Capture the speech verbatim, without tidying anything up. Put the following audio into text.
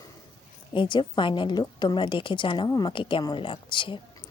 এই যে final look, তোমরা দেখে জানাও আমাকে কেমন লাগছে।